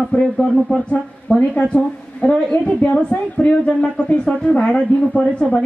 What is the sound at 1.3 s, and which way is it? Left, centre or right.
A woman's voice, left.